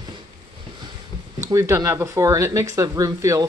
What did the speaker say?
We've done that before, and it makes the room feel